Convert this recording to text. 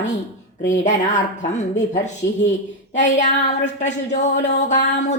ക്രീഡനാർത്ഥം ബിഭർഷിഃ. തൈരാമൃഷ്ടശുചോ.